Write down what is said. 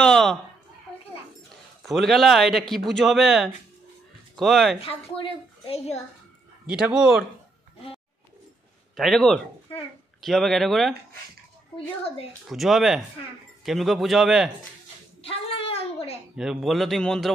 ফুল খেলা। এটা কি পুজো হবে? কই ঠাকুর? এই কি ঠাকুর? কালী ঠাকুর। কি হবে কালী ঠাকুরে? পুজো হবে। পুজো হবে? কেমনি করে পুজো হবে? বললো তুই মন্ত্র।